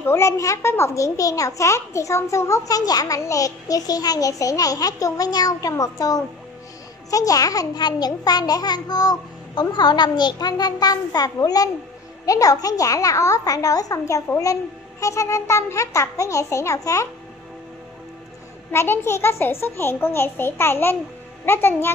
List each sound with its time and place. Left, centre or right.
0.0 s a child's voice: left
2.8 s a child's voice: left
11.3 s a child's voice: left
18.7 s a child's voice: left